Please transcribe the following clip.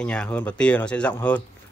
Nhàng hơn và tia nó sẽ rộng hơn.